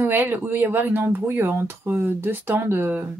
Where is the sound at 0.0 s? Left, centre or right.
Right.